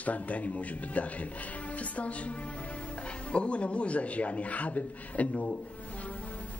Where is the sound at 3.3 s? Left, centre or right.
Left.